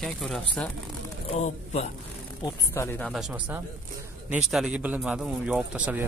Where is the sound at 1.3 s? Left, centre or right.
Left.